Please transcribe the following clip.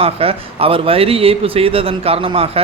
அவர் வரி ஏய்ப்பு செய்ததன் காரணமாக.